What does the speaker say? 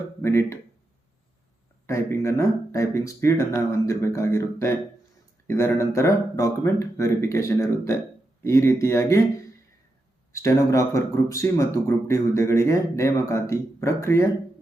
Minute typing ಸ್ಪೀಡನ್ನು ಹೊಂದಿರಬೇಕಾಗಿರುತ್ತೆ. ಇದರ ನಂತರ document verification ಇರುತ್ತೆ. ಈ ರೀತಿಯಾಗಿ stenographer group C ಮತ್ತು ಗ್ರೂಪ್ ಡಿ ಹುದ್ದೆಗಳಿಗೆ ನೇಮಕಾತಿ ಪ್ರಕ್ರಿಯೆ.